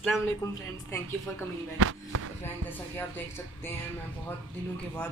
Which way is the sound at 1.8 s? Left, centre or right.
Right.